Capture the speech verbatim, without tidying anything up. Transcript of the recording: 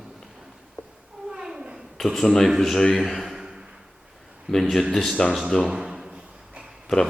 To co najwyżej będzie dystans do